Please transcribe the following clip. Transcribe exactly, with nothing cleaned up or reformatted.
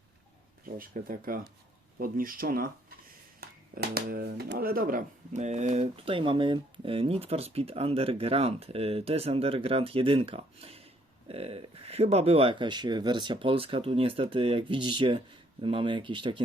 Troszkę taka podniszczona. E, No ale dobra. E, Tutaj mamy e, Need for Speed Underground. E, To jest Underground jeden. E, Chyba była jakaś wersja polska. Tu niestety, jak widzicie, mamy jakieś takie.